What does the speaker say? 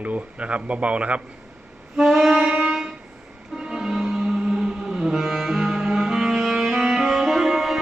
ดูนะครับเบาๆนะครับ